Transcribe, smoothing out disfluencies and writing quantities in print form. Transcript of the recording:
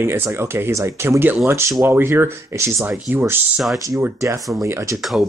It's like, okay, he's like, can we get lunch while we're here? And she's like, you were definitely a Jacobian.